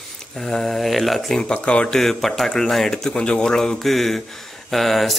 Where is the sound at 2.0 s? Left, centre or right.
Centre.